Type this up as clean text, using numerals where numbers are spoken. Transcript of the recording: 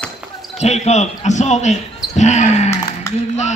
Jacob, assaulted. Bang! Yun lang.